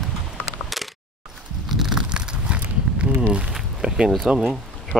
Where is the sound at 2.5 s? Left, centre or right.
Right.